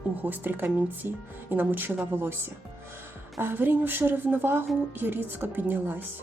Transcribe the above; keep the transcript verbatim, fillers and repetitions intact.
у гострі камінці і намочила волосся. Вирівнявши рівновагу, я різко піднялась.